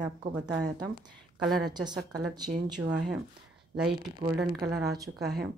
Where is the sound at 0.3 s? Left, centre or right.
Centre.